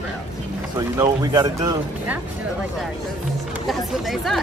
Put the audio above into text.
So you know what we got to do? You have to do it like that because that's what they said.